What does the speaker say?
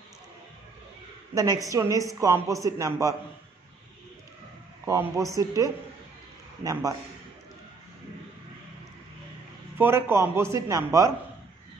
The next one is composite number. Composite number. For a composite number,